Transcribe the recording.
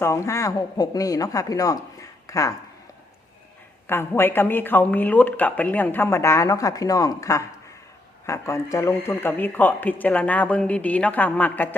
2566 นี่เนาะค่ะพี่น้องค่ะ กะหวยก็มีเข้ามีหลุดก็เป็นเรื่องธรรมดาเนาะค่ะพี่น้องค่ะ ค่ะ ก่อนจะลงทุนก็วิเคราะห์พิจารณาเบิ่งดีๆเนาะค่ะ มักกะ